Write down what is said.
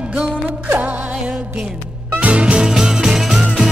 Gonna cry again.